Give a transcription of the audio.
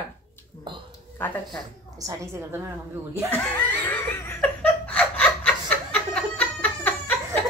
कहाँ तक था? स्टार्टिंग से करता मैं, हम भी भूल गया।